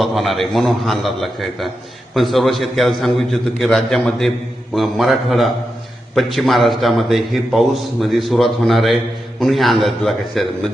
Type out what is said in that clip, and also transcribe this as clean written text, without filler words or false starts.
होणार आहे, म्हणून हा अंदाज लक्षात घ्यायचा. पण सर्व शेतकऱ्यांना सांगू इच्छितो की राज्यामध्ये मराठवाडा, पश्चिम महाराष्ट्रामध्ये हे पाऊस म्हणजे सुरुवात होणार आहे, म्हणून हे अंदाज लक्षात.